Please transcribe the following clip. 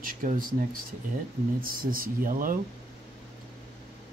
Which goes next to it, and it's this yellow.